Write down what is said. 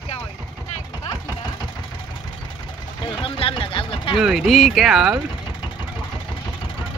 Rồi, nay còn Tết gì nữa. Từ 25 là gạo được. Người đi kẻ ở.